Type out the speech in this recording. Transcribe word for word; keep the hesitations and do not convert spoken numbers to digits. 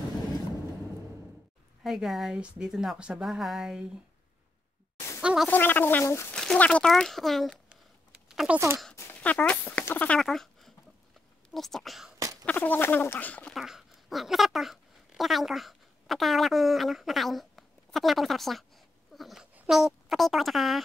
Hi guys, dito na ako sa bahay. Ayan guys, ito yung mga napamili namin. Bumili ako nito, ayan. Pang-freezer. Tapos, ito sa asawa ko. Beef stew. Tapos bumili ako ng ganito. Ito. Ayan, masarap to. Kinakain ko. Pagka wala akong ano, makain. Sa tinapay masarap siya. Ayan. May potato at saka